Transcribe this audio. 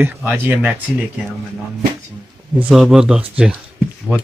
आज ये मैक्सी लेके आया हूँ मैं, लॉन्ग मैक्सी में। जबरदस्त जी। बहुत।